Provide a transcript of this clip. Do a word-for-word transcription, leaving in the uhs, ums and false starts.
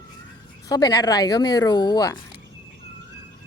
เขาเป็นอะไรก็ไม่รู้อ่ะ